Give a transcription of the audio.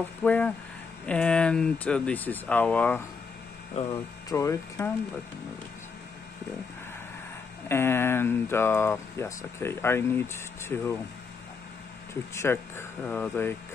Software, and this is our DroidCam. Let me move it here. And yes, okay, I need to check the